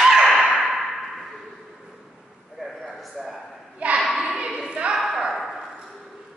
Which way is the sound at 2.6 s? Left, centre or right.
Centre.